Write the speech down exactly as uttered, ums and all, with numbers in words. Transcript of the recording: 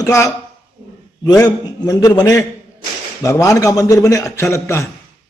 का जो है मंदिर बने, भगवान का मंदिर बने, अच्छा लगता है।